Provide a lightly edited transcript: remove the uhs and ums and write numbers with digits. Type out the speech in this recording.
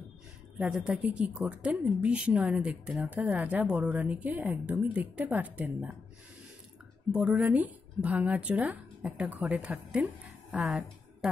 রাজা তাকে কি করতেন? বিষ নয়নে দেখতেন, অর্থাৎ রাজা বড় রানীকে একদমই দেখতে পারতেন না। বড় রানী ভাঙাচোরা একটা ঘরে থাকতেন আর।